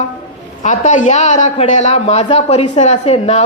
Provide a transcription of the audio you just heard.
आता या आराखड्याला माझा परिसर असे नाव.